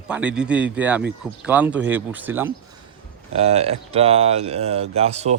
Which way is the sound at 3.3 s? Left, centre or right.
Centre.